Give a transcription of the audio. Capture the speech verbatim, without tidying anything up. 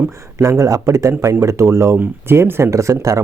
நாங்கள் அப்படித்தான் பயன்படுத்தியுள்ளோம். ஜேம்ஸ் ஆண்டர்சன் தரம்.